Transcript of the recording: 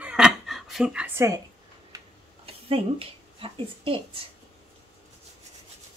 I think that's it. I think that is it.